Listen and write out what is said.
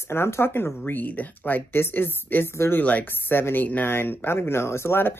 And I'm talking read. Like this is, it's literally like 7, 8, 9. I don't even know. It's a lot of